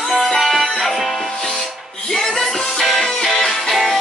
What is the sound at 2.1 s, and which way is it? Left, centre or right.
Music, centre.